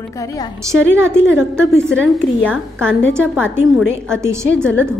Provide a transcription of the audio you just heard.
गुणकारी आहे. शरीरातील रक्तभिसरण क्रिया कांद्याच्या पातीमुळे अतिशय जलद.